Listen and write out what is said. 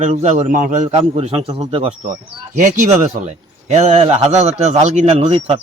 রোজা করি, মানুষের কাম করি, সংসার চলতে কষ্ট হয়। হে কিভাবে চলে? হে হাজার হাজার টাকা জাল কিনা নদীর।